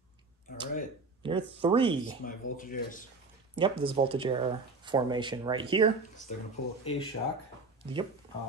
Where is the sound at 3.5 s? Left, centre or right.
Centre.